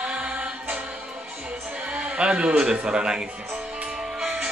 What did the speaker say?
Aduh, udah suara nangisnya.